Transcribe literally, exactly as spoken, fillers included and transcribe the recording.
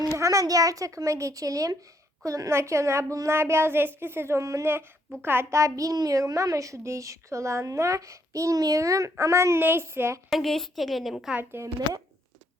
Hemen diğer takıma geçelim. Kulüp Nacional. Bunlar biraz eski sezon mu ne bu kartlar bilmiyorum ama şu değişik olanlar bilmiyorum ama neyse. Gösterelim kartlarımı.